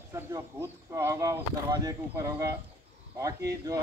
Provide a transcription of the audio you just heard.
Sir जो booth का होगा उस दरवाजे के ऊपर होगा, बाकी जो।